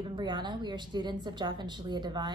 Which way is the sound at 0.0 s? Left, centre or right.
Centre.